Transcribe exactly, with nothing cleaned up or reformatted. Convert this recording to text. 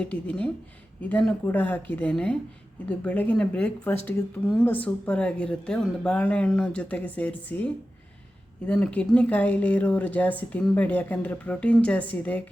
ಇಟ್ಟಿದ್ದೀನಿ, ಇದನ್ನು ಕೂಡ ಹಾಕಿದ್ದೇನೆ. ಇದು ಬೆಳಗಿನ ಬ್ರೇಕ್ಫಾಸ್ಟಿಗೆ ತುಂಬ ಸೂಪರಾಗಿರುತ್ತೆ. ಒಂದು ಬಾಳೆಹಣ್ಣು ಜೊತೆಗೆ ಸೇರಿಸಿ. ಇದನ್ನು ಕಿಡ್ನಿ ಕಾಯಿಲೆ ಇರೋರು ಜಾಸ್ತಿ ತಿನ್ನಬೇಡಿ, ಯಾಕಂದರೆ ಪ್ರೋಟೀನ್ ಜಾಸ್ತಿ ಇದೆ.